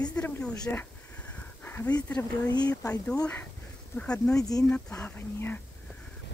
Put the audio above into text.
Выздоровлю уже, выздоровлю и пойду в выходной день на плавание.